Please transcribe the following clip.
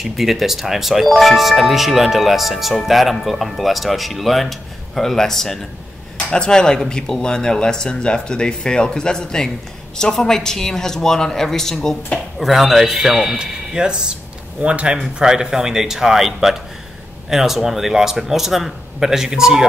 She beat it this time, so at least she learned a lesson. So that I'm blessed about. She learned her lesson. That's why I like when people learn their lessons after they fail, because that's the thing. So far, my team has won on every single round that I filmed. Yes, one time prior to filming they tied, and also one where they lost, but most of them, but as you can see, you have